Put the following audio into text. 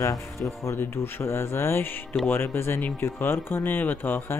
رفت، خورده دور شد ازش، دوباره بزنیم که کار کنه و تا آخر.